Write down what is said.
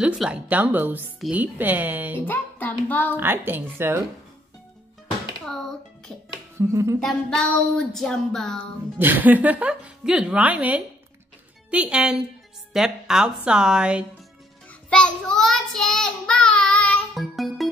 Looks like Dumbo's sleeping. Is that Dumbo? I think so. Okay. Dumbo Jumbo. Good rhyming. The end. Step outside. Thanks for watching. Bye.